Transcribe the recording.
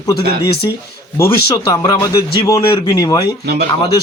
প্রতিদান দিয়েছি। ভবিষ্যতে আমরা আমাদের জীবনের বিনিময় আমাদের।